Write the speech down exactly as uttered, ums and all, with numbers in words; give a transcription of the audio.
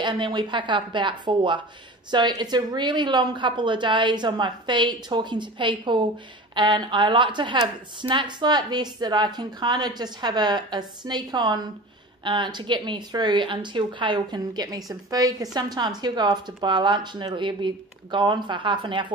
And then we pack up about four. So it's a really long couple of days on my feet, talking to people. And I like to have snacks like this that I can kind of just have a, a sneak on uh, to get me through until Kale can get me some food, because sometimes he'll go off to buy lunch and it'll, he'll be gone for half an hour,